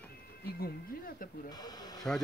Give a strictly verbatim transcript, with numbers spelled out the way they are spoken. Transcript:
ये घूम भी जाता पूरा। शाह।